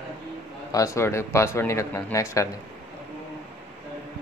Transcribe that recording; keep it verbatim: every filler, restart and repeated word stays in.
Password password नहीं रखना, next कर दें।